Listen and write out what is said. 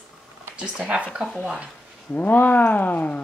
Just a half a cup of water. Wow.